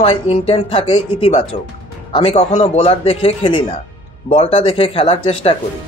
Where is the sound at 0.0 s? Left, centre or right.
Left.